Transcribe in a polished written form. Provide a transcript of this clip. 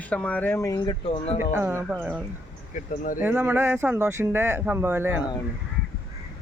ഇഷ്ടമാരെ മീൻ കിട്ടുമെന്നാണ് പറയുന്നത്. കിട്ടുന്നൊരു ഇത് നമ്മുടെ സന്തോഷിന്റെ കമ്പവലയാണ്. ആണ്.